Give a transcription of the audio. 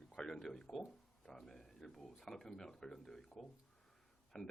관련되어 있고, 그다음에 일부 산업혁명과 관련되어 있고.